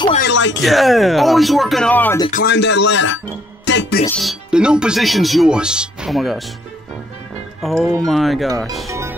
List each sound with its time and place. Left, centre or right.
0.2 s a sound: left
0.6 s speech: centre
2.3 s speech: left
3.6 s music: left
4.2 s speech: centre
7.6 s speech: centre